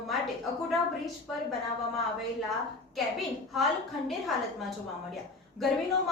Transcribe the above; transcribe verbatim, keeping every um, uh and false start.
માટે અકોટા બ્રિજ પર બનાવવામાં આવેલા કેબિન હાલ ખંડેર હાલતમાં જોવા મળ્યા. ગરમીનો.